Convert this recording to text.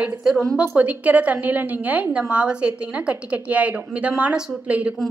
எடுத்து ரொம்ப கொதிக்கிற தண்ணியில் நீங்கள் இந்த மாவை சேர்த்திங்கன்னா கட்டி கட்டியாகிடும். மிதமான சூட்டில் இருக்கும்.